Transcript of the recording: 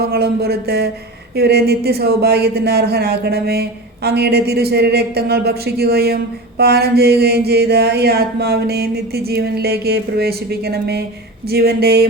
പാപങ്ങളും പുറത്ത് ഇവരെ നിത്യസൗഭാഗ്യത്തിന് അർഹനാക്കണമേ. അങ്ങയുടെ തിരുശരീരക്തങ്ങൾ ഭക്ഷിക്കുകയും പാനം ചെയ്യുകയും ചെയ്ത ഈ ആത്മാവിനെ നിത്യജീവനിലേക്ക് പ്രവേശിപ്പിക്കണമേ. ജീവന്റെയും